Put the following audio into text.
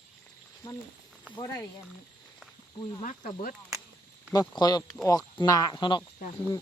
มันบ่ได้อันปุ๋ยหมักกะเบิด มันคอยออกหน้าเขาเนาะ จ้ะ